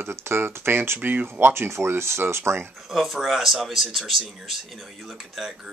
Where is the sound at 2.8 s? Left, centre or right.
Centre.